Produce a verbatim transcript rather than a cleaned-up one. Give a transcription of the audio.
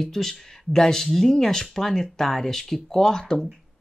Das linhas planetárias que cortam.